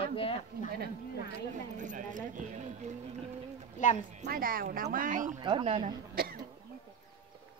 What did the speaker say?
Làm mai đào, đào mai. Đó lên nè.